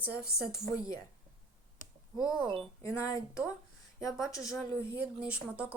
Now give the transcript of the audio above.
Це все твоє. О, і навіть то я бачу жалюгідний шматок.